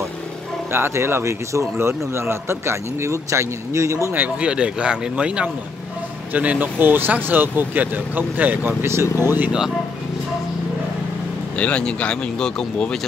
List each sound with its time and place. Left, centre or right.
0.7 s speech: right
4.1 s speech: centre
8.8 s speech: right
11.5 s speech: centre